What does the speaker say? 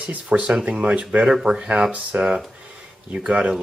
For something much better, perhaps you got a